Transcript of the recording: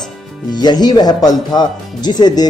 यही वह पल था जिसे देख।